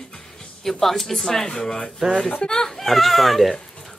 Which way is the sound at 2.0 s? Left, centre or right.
Centre.